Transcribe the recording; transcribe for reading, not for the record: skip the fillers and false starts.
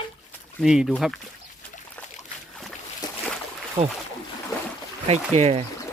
นี่ดูครับ โอ้ ไข่แก่